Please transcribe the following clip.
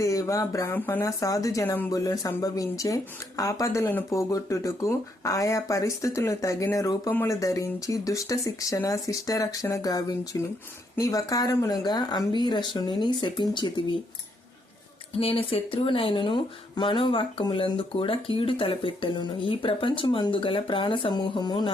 దేవ, బ్రాహ్మణ, సాధుజనంబులు సంభవించే ఆపదలను పోగొట్టుటకు ఆయా పరిస్థితులు తగిన రూపములు ధరించి దుష్ట శిక్షణ శిష్టరక్షణ గావించును. నీ వకారమునగా అంబరీషుని శపించితివి. నేను శత్రువునైనను మనోవాక్యములందు కూడా కీడు తలపెట్టలను. ఈ ప్రపంచమందుగల ప్రాణ సమూహము.